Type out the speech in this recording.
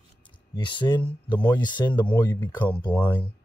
You sin, the more you sin, the more you become blind.